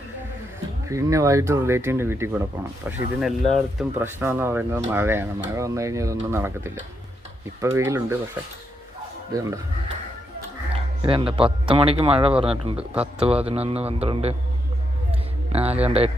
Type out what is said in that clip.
പിന്നെ വൈകിട്ട് റിലേറ്റീവിന്റെ വീട്ടിൽ കൂടെ പോകണം. പക്ഷേ ഇതിനെല്ലായിടത്തും പ്രശ്നമെന്ന് പറയുന്നത് മഴയാണ്. മഴ വന്നു കഴിഞ്ഞാൽ ഇതൊന്നും നടക്കത്തില്ല. ഇപ്പോൾ വെയിലുണ്ട്, പക്ഷേ ഇത് കണ്ടോ, ഇതുണ്ട് 10 മണിക്ക് മഴ പറഞ്ഞിട്ടുണ്ട്. 10, 11, 12, 4 2.